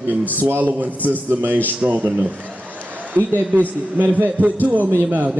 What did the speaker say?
Swallowing system ain't strong enough. Eat that biscuit. Matter of fact, put two of them in your mouth.